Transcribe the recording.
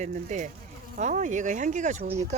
했는데, 아, 얘가 향기가 좋으니까.